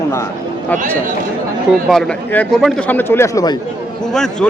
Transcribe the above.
না। আচ্ছা, খুব ভালো না। কোরবানি তো সামনে চলে আসলো ভাই। কুরবানি।